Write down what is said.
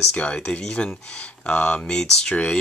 This guy, they've even made